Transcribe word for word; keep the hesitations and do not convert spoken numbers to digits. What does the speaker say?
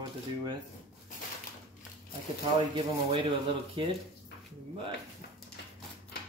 What to do with. I could probably give them away to a little kid, but